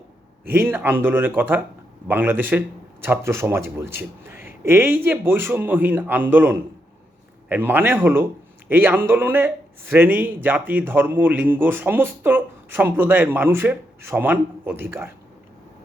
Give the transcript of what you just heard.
আন্দোলনের কথা বাংলাদেশের ছাত্র সমাজ বলছে। এই যে বৈষম্যহীন আন্দোলন, এর মানে হলো এই আন্দোলনে শ্রেণী, জাতি, ধর্ম, লিঙ্গ সমস্ত সম্প্রদায়ের মানুষের সমান অধিকার।